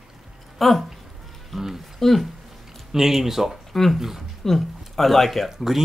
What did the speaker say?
ネギ味噌。 I like it. グリ。